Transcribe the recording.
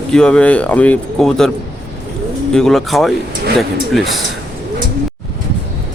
কীভাবে আমি কবুতর এগুলো খাওয়াই দেখেন প্লিজ।